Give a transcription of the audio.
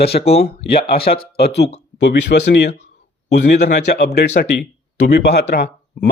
दर्शको, या अशाच अचूक व विश्वसनीय उजनी धरणाच्या अपडेटसाठी तुम्ही पाहत राहा.